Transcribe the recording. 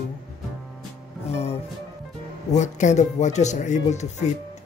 of what kind of watches are able to fit.